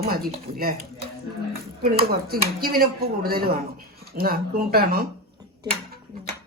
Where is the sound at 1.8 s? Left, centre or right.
Right.